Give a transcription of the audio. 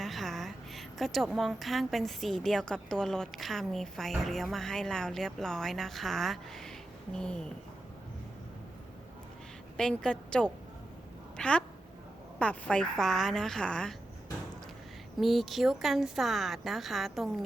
นะคะ กระจกมองข้างเป็นสีเดียวกับตัวรถค่ะ มีไฟเลี้ยวมาให้แล้วเรียบร้อยนะคะ นี่ เป็นกระจก พับ ปรับไฟฟ้านะคะ มีคิ้วกันศาสตร์นะคะตรง